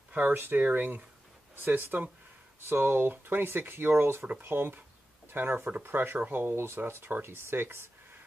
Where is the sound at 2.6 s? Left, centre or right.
Right.